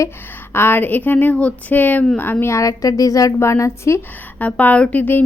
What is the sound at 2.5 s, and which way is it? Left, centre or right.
Speech, left.